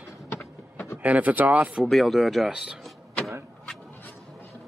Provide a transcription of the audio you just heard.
And if it's off, we'll be able to adjust. All right.